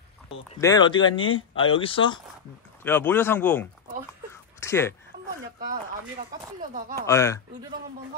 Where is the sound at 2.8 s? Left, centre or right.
Centre.